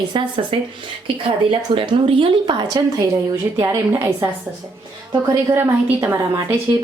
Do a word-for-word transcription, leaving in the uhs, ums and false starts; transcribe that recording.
અહેસાસ થશે કે ખાધેલા ખોરાકનું રિયલી પાચન થઈ રહ્યું છે, ત્યારે એમને અહેસાસ થશે. તો ખરેખર આ માહિતી તમારા માટે છે.